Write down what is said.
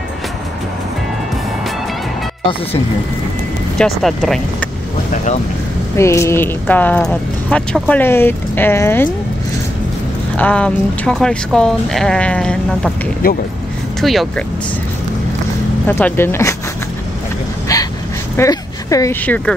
What else is in here? Just a drink. What the hell, man? We got hot chocolate and chocolate scone and nanpaki. Yogurt. 2 yogurts. That's our dinner. Very, very sugary.